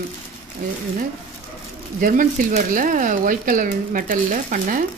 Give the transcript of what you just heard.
German சில்வரில் white colour மெட்டலில் பண்ண.